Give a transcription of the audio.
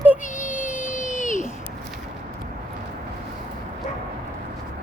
Boogie!